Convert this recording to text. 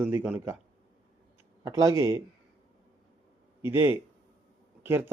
ఉంది కనుక. అట్లాగే ఇదే కీర్తన.